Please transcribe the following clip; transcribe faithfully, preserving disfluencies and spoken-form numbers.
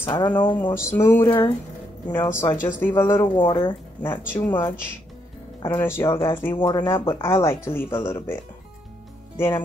I don't know, more smoother, you know, so I just leave a little water, not too much. I don't know if y'all guys leave water or not, but I like to leave a little bit. Then I'm